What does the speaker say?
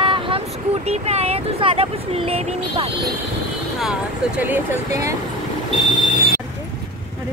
हम स्कूटी पे आए हैं तो ज़्यादा कुछ ले भी नहीं पाते। हाँ तो चलिए चलते हैं। अरे।